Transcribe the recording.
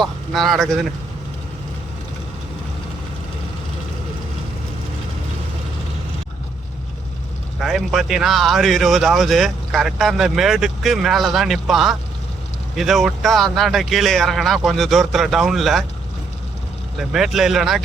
என்ன நடக்குதுன்னு. டைம் பார்த்தீங்கன்னா 6:20 ஆகுது. கரெக்டாக அந்த மேடுக்கு மேலே தான் நிற்பான். இதை விட்டா அந்தாண்ட கீழே இறங்கினா கொஞ்சம் தூரத்தில் டவுனில், இந்த மேட்டில் இல்லைன்னா.